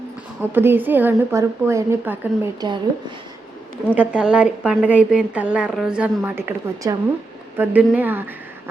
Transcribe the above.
ఉప్పు తీసి అవన్నీ పరుపు అవన్నీ పక్కన పెట్టారు. ఇంకా తెల్లారి పండగ అయిపోయిన తెల్లారి రోజు అనమాట ఇక్కడికి వచ్చాము. పొద్దున్నే.